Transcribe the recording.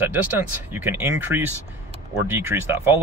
At distance, you can increase or decrease that follow.